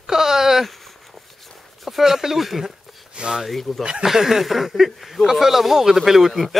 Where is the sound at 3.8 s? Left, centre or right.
Right.